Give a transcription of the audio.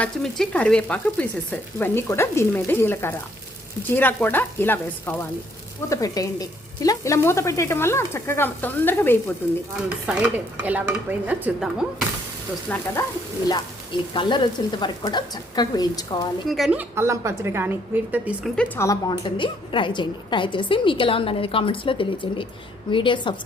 పచ్చిమిర్చి, కరివేపాకు పీసెస్ ఇవన్నీ కూడా దీని మీద జీలకర్ర, జీరా కూడా ఇలా వేసుకోవాలి. మూత పెట్టేయండి. ఇలా మూత పెట్టేయటం వల్ల చక్కగా తొందరగా వేగిపోతుంది. వన్ సైడ్ ఎలా వేగిపోయిందో చూద్దాము. చూస్తున్నారు కదా, ఇలా ఈ కలర్ వచ్చేంత వరకు కూడా చక్కగా వేయించుకోవాలి. కానీ అల్లం పచ్చడి కానీ వీటితో తీసుకుంటే చాలా బాగుంటుంది. ట్రై చేయండి. ట్రై చేసి మీకు ఎలా ఉందనేది కామెంట్స్లో తెలియజేయండి. వీడియో.